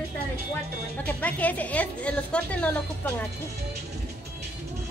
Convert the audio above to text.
Está de 4. Lo que pasa es que los cortes no lo ocupan aquí.